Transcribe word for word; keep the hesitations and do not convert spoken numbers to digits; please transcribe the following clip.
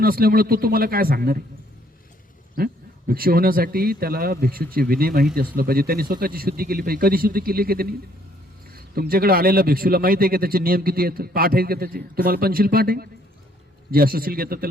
नसल्यामुळे तो तुम्हाला काय सांगणार आहे? हं? भिक्षू होण्यासाठी त्याला भिक्षूची विनय माहिती असलं पाहिजे. त्यांनी स्वतःची शुद्धी केली पाहिजे. कधी शुद्धी केली की त्यांनी? तुमच्याकडे आलेल्या भिक्षूला माहिती आहे की त्याचे नियम किती आहेत? पाठ आहे का त्याचे? तुम्हाला पंचशील पाठ आहे? जे अष्टशील घेतात त्याला.